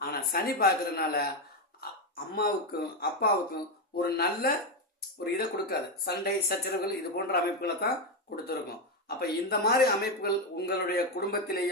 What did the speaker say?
ஆனால் சனி பார்க்கறதுனால அம்மாவுக்கும் அப்பாவுக்கும் ஒரு நல்ல ஒரு இதை கொடுக்காது. சண்டை சச்சரவுகள் இது போன்ற அமைப்புகளை தான் கொடுத்துருக்கும். அப்ப இந்த மாதிரி அமைப்புகள் உங்களுடைய குடும்பத்திலேயோ.